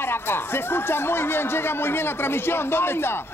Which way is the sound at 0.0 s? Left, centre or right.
Left.